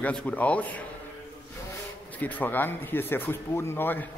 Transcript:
Ganz gut aus. Es geht voran. Hier ist der Fußboden neu.